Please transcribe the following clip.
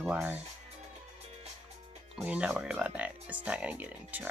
We're not worried about that. It's not going to get into